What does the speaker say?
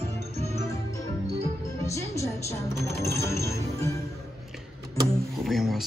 Ginger Jumper. Probieren wir es.